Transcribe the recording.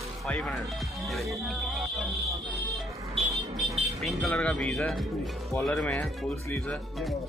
500। ये देखो pink colour का पीस है, कॉलर में है, फुल स्लीव्स है।